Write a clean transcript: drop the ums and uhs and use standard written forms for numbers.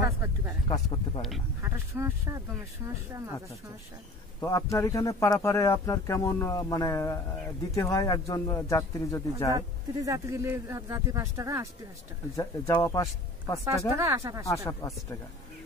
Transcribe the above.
কাজ করতে পারে না। কাজ করতে পারে না। হাঁটার সমস্যা, দমের সমস্যা, মাজার সমস্যা। তো আপনার এখানে পারাপারে আপনার কেমন মানে দিতে হয় একজন যাত্রী যদি যায়? যাত্রী যাতে গেলে যাতে 5 টাকা, আসতে 5 টাকা। যাওয়া 5 টাকা, আসা 5 টাকা। আসা 5 টাকা।